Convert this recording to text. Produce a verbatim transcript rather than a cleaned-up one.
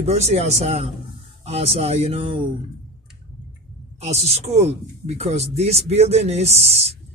University as a, as a, you know, as a school, because this building is.